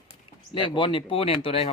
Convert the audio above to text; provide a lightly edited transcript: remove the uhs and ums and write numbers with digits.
เลขบนนี่ปู่เน้นตัวใดครับ